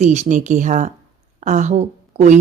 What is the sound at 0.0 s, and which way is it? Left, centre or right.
A woman's voice, right.